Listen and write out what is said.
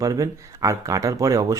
পারবেন। আর কাটার পরে অবশ্যই।